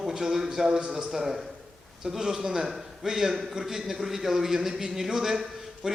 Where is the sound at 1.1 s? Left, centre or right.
Centre.